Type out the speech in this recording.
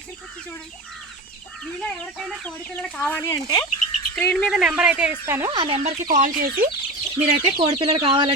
దగ్గరికి వచ్చి చూడండి. మీలో ఎవరికైనా కోడి పిల్లలు కావాలి అంటే స్క్రీన్ మీద నెంబర్ అయితే ఇస్తాను. ఆ నెంబర్కి కాల్ చేసి మీరైతే కోడి పిల్లలు కావాలంటే.